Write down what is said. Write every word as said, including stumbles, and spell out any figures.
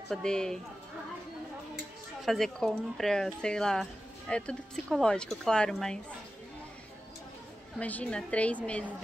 Poder fazer compra, sei lá. É tudo psicológico, claro, mas imagina, três meses.